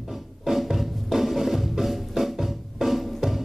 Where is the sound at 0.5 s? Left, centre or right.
Centre.